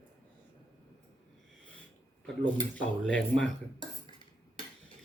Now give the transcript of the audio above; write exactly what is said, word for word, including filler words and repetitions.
พัดลมเป่าแรงมากครับ